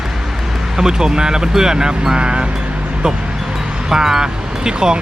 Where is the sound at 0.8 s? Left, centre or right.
Centre.